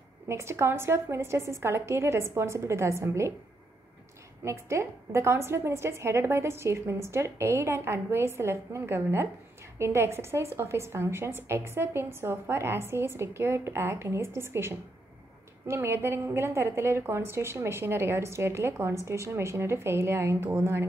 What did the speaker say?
Next, Council of Ministers is collectively responsible to the Assembly. Next, the Council of Ministers headed by the Chief Minister aid and advise the Lieutenant Governor in the exercise of his functions except in so far as he is required to act in his discretion. ഇനി ഏതെങ്കിലും തരത്തിലൊരു constitutional machinery, ആ ഒരു സ്റ്റേറ്റിലെ constitutional machinery fail ആയെന്ന് തോന്നുകയാണെങ്കിൽ.